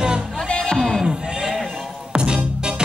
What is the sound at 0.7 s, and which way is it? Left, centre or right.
Music, centre.